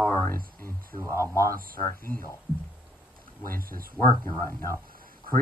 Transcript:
Taurus into a monster heel, which is working right now.